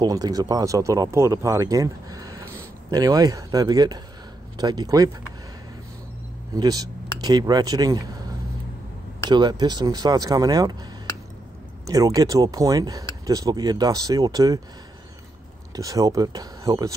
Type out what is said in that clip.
Pulling things apart, so I thought I'll pull it apart again. Anyway, don't forget, take your clip and just keep ratcheting till that piston starts coming out. It'll get to a point, just look at your dust seal too, just help it.